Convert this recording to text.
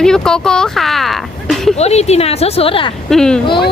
พี่โกโก้ค่ะ โอ้นี่ตีนาสดๆอ่ะ อืม